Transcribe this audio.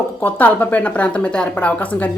ఒక కొత్త అల్పపీడన ప్రాంతం అయితే ఏర్పడే అవకాశం కనిపిస్తుంది.